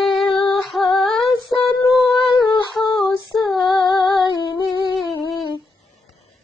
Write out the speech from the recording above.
الحسن والحسين.